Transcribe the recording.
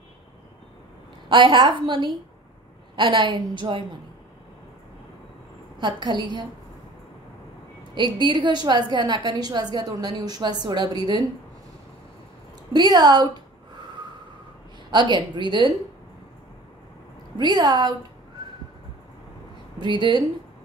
I have money and I enjoy money. हात खाली घ्या. एक दीर्घ श्वास घ्या. नाकानी श्वास घ्या, तोंडाने उश्वास soda. Breathe in, breathe out. Again, breathe in, breathe out, breathe in.